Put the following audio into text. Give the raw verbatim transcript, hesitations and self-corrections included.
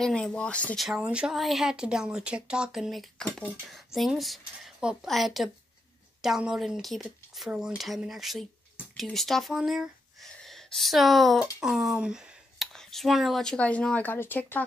And I lost the challenge. So I had to download TikTok and make a couple things. Well, I had to download it and keep it for a long time and actually do stuff on there. So, um, just wanted to let you guys know I got a TikTok.